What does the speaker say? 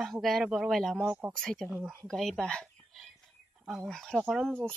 Hwnkhe aro borok bai lama o kok sai tongo, hwnkhe ba ang rokono muchung.